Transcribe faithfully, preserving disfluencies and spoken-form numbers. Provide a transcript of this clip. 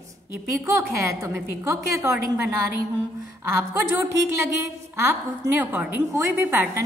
ये पीकॉक है तो मैं पीकॉक के अकॉर्डिंग बना रही हूँ। आपको जो ठीक लगे आप अपने अकॉर्डिंग कोई भी पैटर्न।